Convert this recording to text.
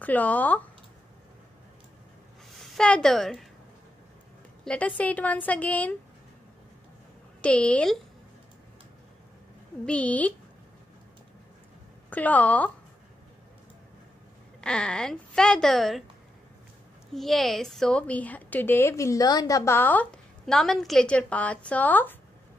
Claw, feather. Let us say it once again. Tail, beak, claw and feather. Yes, so today we learned about nomenclature parts of